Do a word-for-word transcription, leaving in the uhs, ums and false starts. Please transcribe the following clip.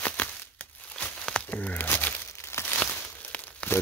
Yeah.